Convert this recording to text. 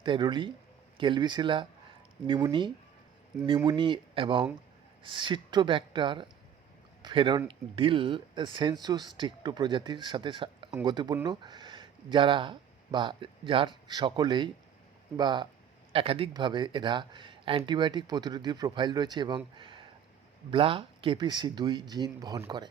তেরোলি, কেলবিসিলা pneumoniae এবং সিট্রোব্যাক্টার ফেরনডিল সেন্সু স্ট্রিক্টো প্রজাতির সাথে সঙ্গতিপূর্ণ, যারা বা যার সকলেই বা একাধিকভাবে এরা অ্যান্টিবায়োটিক প্রতিরোধী প্রোফাইল রয়েছে এবং ব্লা KPC2 জিন বহন করে।